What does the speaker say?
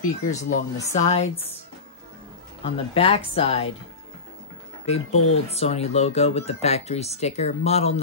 Speakers along the sides. On the back side, a bold Sony logo with the factory sticker, model